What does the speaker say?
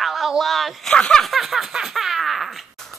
All along.